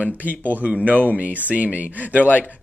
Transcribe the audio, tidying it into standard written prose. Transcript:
When people who know me see me, they're like,